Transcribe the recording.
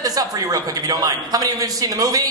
This up for you real quick if you don't mind. How many of you have seen the movie?